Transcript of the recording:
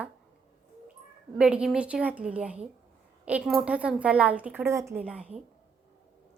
बेडगी मिरची घातलेली आहे. एक मोठा चमचा लाल तिखट घातलेला आहे.